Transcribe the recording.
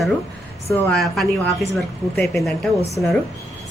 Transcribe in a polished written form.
So ఆ పని office work పూర్తి అయిపోయిందంట, వస్తున్నారు.